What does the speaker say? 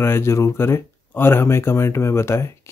Try ज़रूर करें और हमें कमेंट में बताएं।